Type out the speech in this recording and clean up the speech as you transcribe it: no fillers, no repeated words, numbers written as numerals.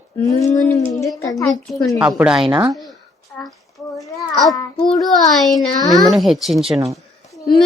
మిమ్మల్ని మీరు తగ్గించుకుని. అప్పుడు ఆయన అప్పుడు ఆయన మిమ్మను హెచ్చించును.